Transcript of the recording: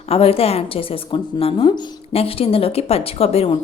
అవైతే యాడ్ చేసేసుకుంటున్నాను. నెక్స్ట్ ఇందులోకి పచ్చి కొబ్బరి.